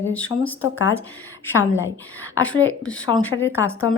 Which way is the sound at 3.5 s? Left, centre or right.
Centre.